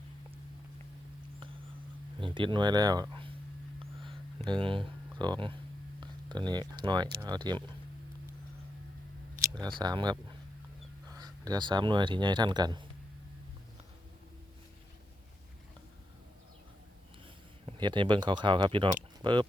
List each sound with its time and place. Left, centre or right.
2.2 s speech: right
4.4 s speech: right
6.0 s a sound: centre
7.2 s speech: centre
9.6 s speech: centre
17.7 s speech: centre